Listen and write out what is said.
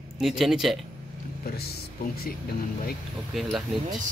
Nice. Berfungsi dengan baik. Oke lah, nice.